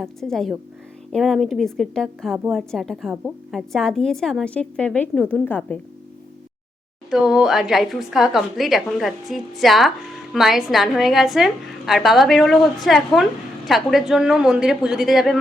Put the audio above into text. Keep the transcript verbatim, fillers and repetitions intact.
লাগছে। যাই হোক, এবার আমি একটু বিস্কিটটা খাবো আর চাটা খাবো। আর চা দিয়েছে আমার সেই ফেভারিট নতুন কাপে। তো ড্রাই ফ্রুটস খাওয়া কমপ্লিট, এখন খাচ্ছি চা। মায়ের স্নান হয়ে গেছে, আর বাবা বেরোলো হচ্ছে এখন ঠাকুরের জন্য মন্দিরে পুজো দিতে যাবে।